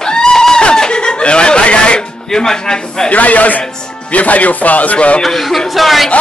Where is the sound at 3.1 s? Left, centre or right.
Left.